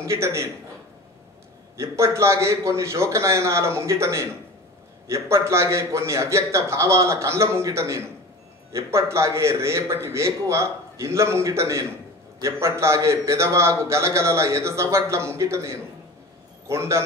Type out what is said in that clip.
ముంగిట నేను, ఎప్పట్లాగే కొన్ని శోకనయనాల ముంగిట నేను, ఎప్పట్లాగే కొన్ని అవ్యక్త భావాల కండ్ల ముంగిట నేను, ఎప్పట్లాగే రేపటి వేకువ ఇండ్ల ముంగిట నేను, ఎప్పట్లాగే పెదవాగు గలగలల ఎదసవడ్ల ముంగిట నేను, కొండ.